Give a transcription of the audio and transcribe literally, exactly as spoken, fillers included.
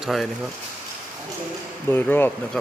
ไทยนะครับ โดยรอบนะครับ